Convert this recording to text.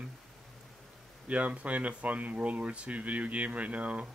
Yeah, I'm playing a fun World War II video game right now.